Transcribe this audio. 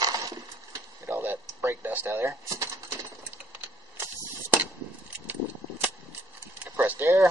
Get all that brake dust out of there. Compressed air.